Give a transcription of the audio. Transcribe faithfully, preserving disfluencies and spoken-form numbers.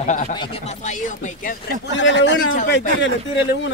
Don Pey, ¿qué pasó ahí, don Pey? ¿Qué? Tírele una, don Pey, tírele, tírele una.